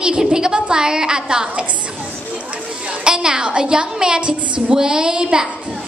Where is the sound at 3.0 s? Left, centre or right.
Right.